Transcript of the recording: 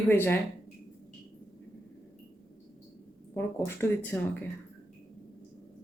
হয়ে যায়। বড় কষ্ট দিচ্ছে আমাকে।